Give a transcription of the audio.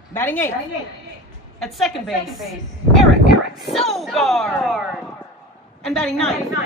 Batting eighth at second base, Eric Sogard. And batting ninth